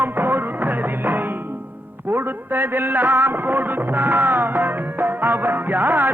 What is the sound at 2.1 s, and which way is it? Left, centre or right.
Speech, right.